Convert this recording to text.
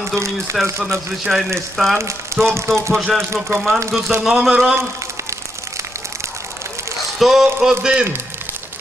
Міністерства надзвичайний стан, тобто пожежну команду за номером 101.